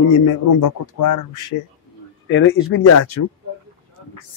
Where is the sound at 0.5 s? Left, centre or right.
Left.